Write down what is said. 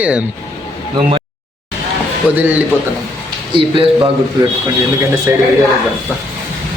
వదిలి వెళ్ళిపోతున్నాం. ఈ ప్లేస్ బాగా గుర్తుపెట్టుకోండి, ఎందుకంటే సైడ్ వీడియోలో పెడతా.